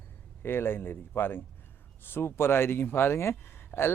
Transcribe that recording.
ஏ லைனில் இருக்கு பாருங்கள். சூப்பராக இருக்கும் பாருங்கள்.